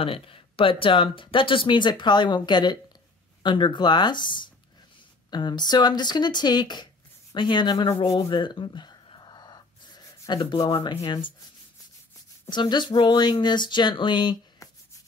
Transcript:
It. But that just means I probably won't get it under glass. So I'm just going to take my hand, I'm going to roll the, I had the blow on my hands. So I'm just rolling this gently.